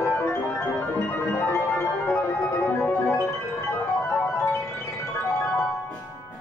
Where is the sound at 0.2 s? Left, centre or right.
Left.